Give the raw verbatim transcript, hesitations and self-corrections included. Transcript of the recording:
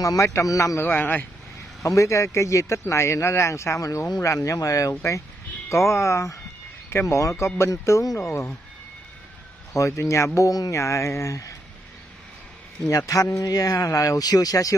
Mấy trăm năm rồi các bạn ơi. Không biết cái, cái di tích này nó ra làm sao mình cũng không rành, nhưng mà cái có cái mộ nó có binh tướng rồi, hồi từ nhà buôn, nhà nhà Thanh là hồi xưa xa xưa.